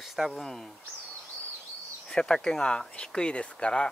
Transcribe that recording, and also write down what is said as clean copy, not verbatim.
した分背丈が低いですから。